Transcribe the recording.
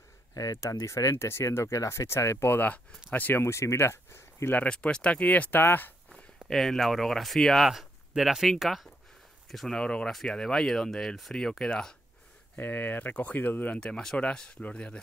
tan diferente, siendo que la fecha de poda ha sido muy similar? Y la respuesta aquí está en la orografía de la finca, que es una orografía de valle donde el frío queda recogido durante más horas. Los días de